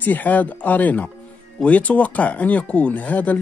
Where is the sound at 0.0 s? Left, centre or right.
Left.